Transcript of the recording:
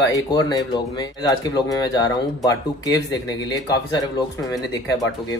एक और नए व्लॉग में। आज के व्लॉग में मैं जा रहा हूँ बाटू केव्स देखने के लिए। काफी सारे व्लॉग्स में मैंने देखा है बाटू केव।